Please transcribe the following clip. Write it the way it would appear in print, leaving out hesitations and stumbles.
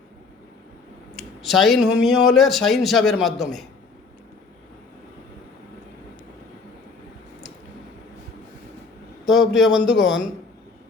Shahin homeo হলের শাহিন সাহেবের মাধ্যমে। তো প্রিয় বন্ধুগণ,